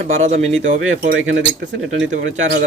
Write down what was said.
বাড়া দামে নিতে হবে। এরপর এখানে দেখতেছেন এটা নিতে পারেন 4000।